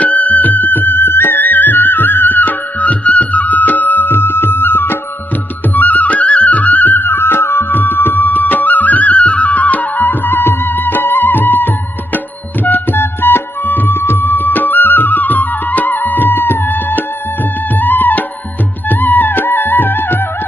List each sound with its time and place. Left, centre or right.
0.0 s music: left
5.8 s music: left